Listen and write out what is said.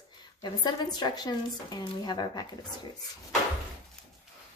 We have a set of instructions and we have our packet of screws.